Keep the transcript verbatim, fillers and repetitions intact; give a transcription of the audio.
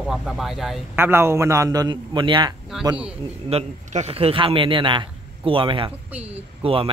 ความสบายใจ ครับเรามานอนบนบนเนี้ยบนบนก็คือข้างเมนเนี่ยนะกลัวไหมครับ ทุกปี กลัวไหม?